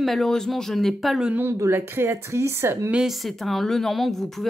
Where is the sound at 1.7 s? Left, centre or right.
Right.